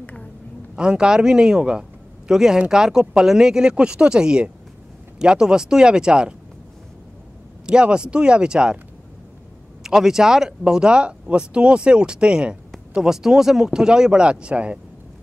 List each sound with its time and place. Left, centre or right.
0.0 s a sound: centre
0.7 s a man's voice: centre
7.6 s speech: centre
9.8 s speech: centre